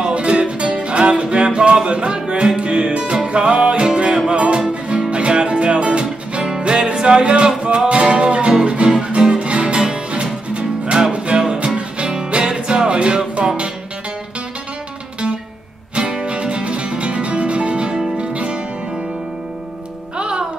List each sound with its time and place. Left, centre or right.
0.1 s music: right
11.2 s music: right
15.9 s music: right
20.2 s music: right